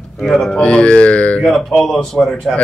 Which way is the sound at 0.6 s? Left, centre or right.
Left.